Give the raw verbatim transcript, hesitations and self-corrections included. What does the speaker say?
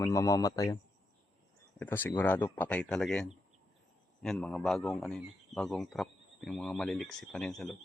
Man mamamatay yan. Ito sigurado patay talaga yan. Yan, mga bagong ano yun, bagong trap. Yung mga maliliksi pa na yan sa loob.